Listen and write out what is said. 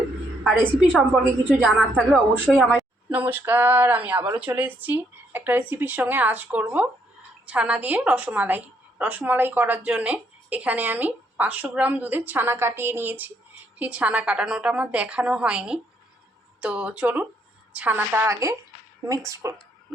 আর recipe সম্পর্কে কিছু জানার থাকলে অবশ্যই আমায়। নমস্কার, আমি আবারও চলে এসেছি একটা রেসিপির সঙ্গে। আজ করব ছানা দিয়ে রসমালাই। রসমালাই করার জন্যে এখানে আমি 500 গ্রাম দুধের ছানা কাটিয়ে নিয়েছি। সেই ছানা কাটানোটা আমার দেখানো হয়নি, তো চলুন ছানাটা আগে মিক্স।